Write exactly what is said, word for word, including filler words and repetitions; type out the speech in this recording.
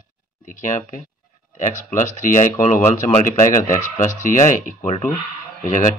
देखिए यहाँ पे x plus three आई को हम लोग वन से मल्टीप्लाई करते हैं, x plus three i equal to ये जगह।